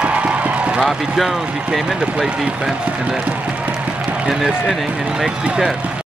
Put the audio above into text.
Robbie Jones, he came in to play defense in this inning, and he makes the catch.